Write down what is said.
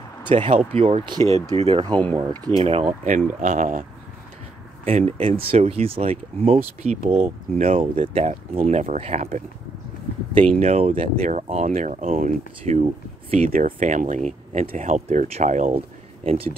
to help your kid do their homework, you know? And so he's like, most people know that that will never happen. They know that they're on their own to feed their family and to help their child and to